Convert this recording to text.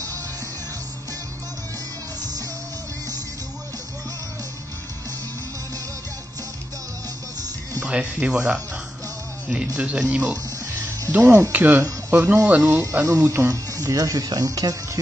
Bref, les voilà, les deux animaux. Donc, revenons à nos moutons. Déjà, je vais faire une capture.